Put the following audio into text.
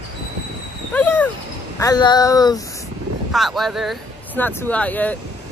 But yeah, I love hot weather. It's not too hot yet.